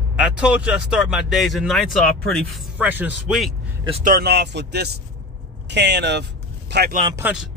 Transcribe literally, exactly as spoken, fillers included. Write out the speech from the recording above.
I told you I start my days and nights off pretty fresh and sweet. It's starting off with this can of Pipeline Punch.